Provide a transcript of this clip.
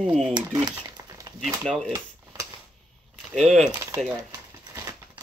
Ooh, dude, the smell is... Ugh, Seigneur.